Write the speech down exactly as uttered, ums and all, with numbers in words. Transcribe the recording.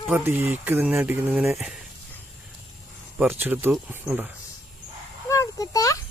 പതിക്ക് തന്നെ അടിക്കുന്ന ഇങ്ങനെ പറിച്ചെടുത്തു കണ്ടോ. നോക്കട്ടെ.